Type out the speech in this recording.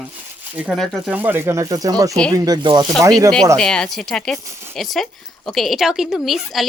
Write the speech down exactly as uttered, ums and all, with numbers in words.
এখানে একটা চেম্বার, এখানে একটা chamber, shopping bag দেওয়া আছে, বাইরে পড়া দেয়া আছে, ঠিক আছে। ওকে, এটাও কিন্তু মিস আলী।